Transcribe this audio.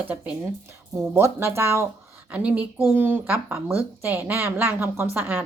จะเป๋นหมูบดนะเจ้า อันนี้มีกุ้งกับปลาหมึกแจ้น้ำ ล้างทำความสะอาด